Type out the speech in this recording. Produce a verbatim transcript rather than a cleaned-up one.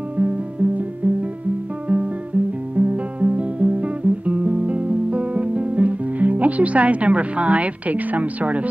Exercise number five takes some sort of